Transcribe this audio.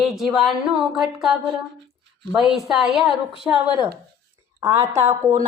जीवांनो घटकाभर, बैसा या वृक्षावर, आता कोणा.